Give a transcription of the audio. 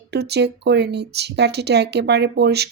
একটু চেক করে নিচ্ছি, কাঠিটা একেবারে পরিষ্কার।